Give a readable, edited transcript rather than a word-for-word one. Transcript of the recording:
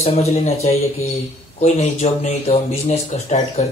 समझ लेना चाहिए कि कोई नहीं, जॉब नहीं तो हम बिजनेस का स्टार्ट कर।